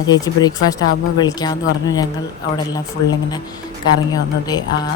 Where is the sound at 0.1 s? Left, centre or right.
Centre.